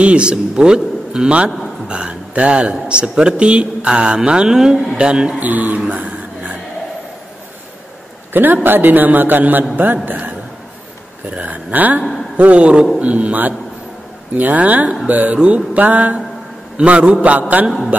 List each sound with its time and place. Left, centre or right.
0.0 s a man's voice: right
4.9 s a man's voice: right
5.4 s a man's voice: right
5.9 s a sound: right
8.3 s a man's voice: right
12.0 s a man's voice: centre
12.4 s a man's voice: right
15.3 s a man's voice: right